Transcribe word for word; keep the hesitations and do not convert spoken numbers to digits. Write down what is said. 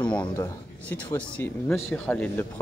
Monde. Cette fois-ci, Monsieur Khalid, le.